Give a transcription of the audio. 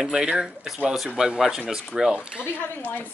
Later, as well as you'll be watching us grill. We'll be having wine.